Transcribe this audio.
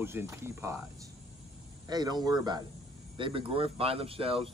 In pea pods. Hey, don't worry about it. They've been growing by themselves.